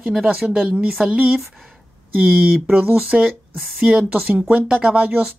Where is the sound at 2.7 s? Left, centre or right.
Right.